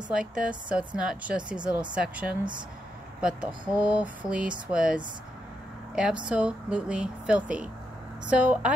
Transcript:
Like this, so it's not just these little sections, but the whole fleece was absolutely filthy. So I